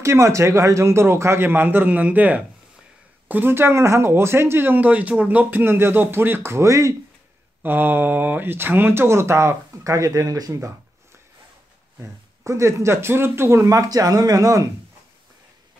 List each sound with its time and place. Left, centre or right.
0.0 s speech: right
7.6 s speech: right
12.0 s speech: right